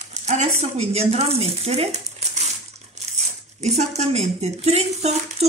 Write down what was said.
Adesso quindi andrò a mettere esattamente 38.